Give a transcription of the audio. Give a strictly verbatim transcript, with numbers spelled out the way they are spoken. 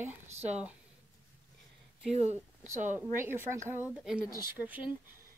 So if you so write your friend code in the description.